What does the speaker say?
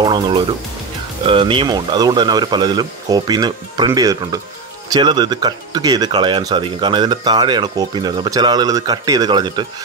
ആവണമെന്നുള്ളൊരു നിയമമുണ്ട്. അതുകൊണ്ട് തന്നെ അവർ പലതിലും കോപ്പിന്ന് പ്രിൻറ്റ് ചെയ്തിട്ടുണ്ട്. ചിലത് ഇത് കട്ട് ചെയ്ത് കളയാൻ സാധിക്കും, കാരണം ഇതിന്റെ താഴെയാണ് കോപ്പി എന്ന് വരുന്നത്. അപ്പോൾ ചില ആളുകൾ ഇത് കട്ട് ചെയ്ത് കളഞ്ഞിട്ട്